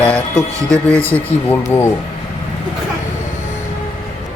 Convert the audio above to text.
এত খিদে পেয়েছে কি বলবো।